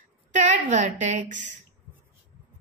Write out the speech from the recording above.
Third vertex.